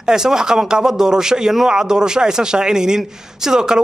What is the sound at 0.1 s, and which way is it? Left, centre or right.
A man's voice, right.